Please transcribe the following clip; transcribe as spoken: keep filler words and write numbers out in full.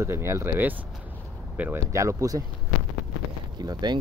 Lo tenía al revés, pero bueno, ya lo puse. Aquí lo tengo.